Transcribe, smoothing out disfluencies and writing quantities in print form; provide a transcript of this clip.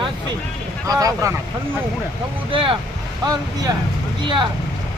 80, 96, 14, 6 રૂપિયા, 11.